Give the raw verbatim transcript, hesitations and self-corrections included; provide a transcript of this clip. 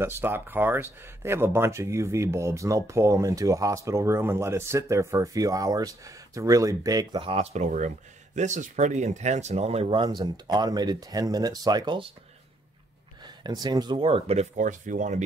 That stop cars, they have a bunch of U V bulbs and they'll pull them into a hospital room and let it sit there for a few hours to really bake the hospital room. This is pretty intense and only runs in automated ten minute cycles and seems to work. But of course, if you want to be